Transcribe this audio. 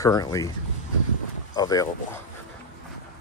Currently available.